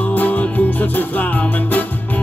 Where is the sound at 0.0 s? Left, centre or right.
Left.